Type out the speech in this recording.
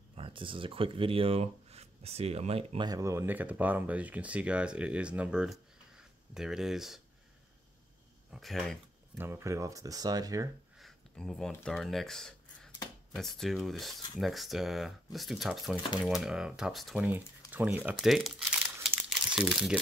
All right, this is a quick video. Let's see, I might have a little nick at the bottom, but as you can see, guys, it is numbered. There it is. Okay, now I'm gonna put it off to the side here and move on to our next. Let's do this next, let's do Topps 2021, Topps 2020 update. Let's see what we can get.